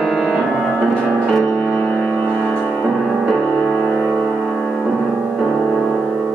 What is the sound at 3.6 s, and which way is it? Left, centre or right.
Music, centre.